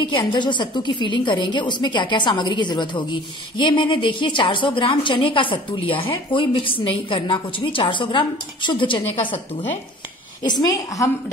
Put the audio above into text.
के अंदर जो सत्तू की फीलिंग करेंगे उसमें क्या क्या सामग्री की जरूरत होगी। ये मैंने देखिए 400 ग्राम चने का सत्तू लिया है, कोई मिक्स नहीं करना कुछ भी। 400 ग्राम शुद्ध चने का सत्तू है। इसमें हम